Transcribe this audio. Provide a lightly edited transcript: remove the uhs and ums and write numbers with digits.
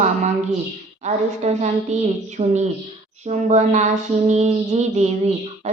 वामांगी अरिष्टशांती इच्छुनी शुंभनाशिनी जी देवी.